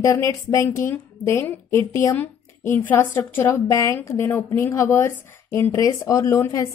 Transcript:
Internet banking, then ATM, infrastructure of bank, then opening hours, interest or loan.